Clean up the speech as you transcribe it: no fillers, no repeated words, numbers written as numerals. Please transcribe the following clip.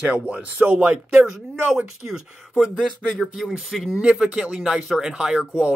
Was. So, like, there's no excuse for this figure feeling significantly nicer and higher quality.